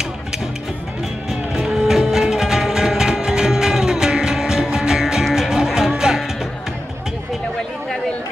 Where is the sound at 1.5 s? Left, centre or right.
Centre.